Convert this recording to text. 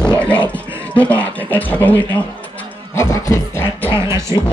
Pull up the market, the trouble winner. Have a Christian girl and she.